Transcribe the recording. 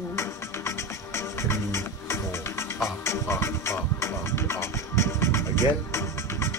3, 4, up, up, up, up, up. Again.